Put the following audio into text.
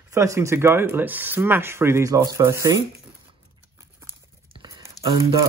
13 to go. Let's smash through these last 13. And